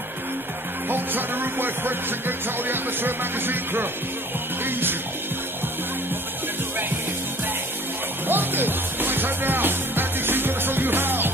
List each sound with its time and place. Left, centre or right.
0.8 s music: right
8.3 s music: right